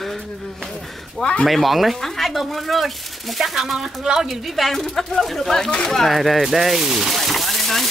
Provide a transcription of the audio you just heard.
Mấy món đấy? Ăn hai bông luôn rồi. Một chắc hàng lo gì đi về không lo được ba con. Đây đây đây.